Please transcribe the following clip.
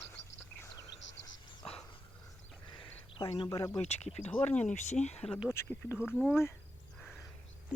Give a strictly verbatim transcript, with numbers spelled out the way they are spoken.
Файно барабойчики підгорнені, всі радочки підгорнули.